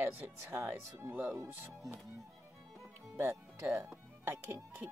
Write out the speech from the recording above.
Has its highs and lows. But I can't keep